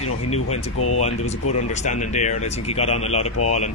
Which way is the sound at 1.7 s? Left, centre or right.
Left.